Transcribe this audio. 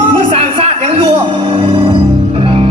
มึงสั่งซาดยังอยู่